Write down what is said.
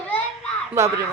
बापरे.